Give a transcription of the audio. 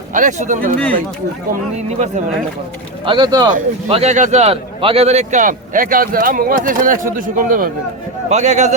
আর 100 দাম কম নিবাসে বলেন। আগে তো পাকে 1000, পাকে 1000 এক কাপ 1000। আমুক মাছ 100 200 কম দেবে পারবেন। পাকে 1000।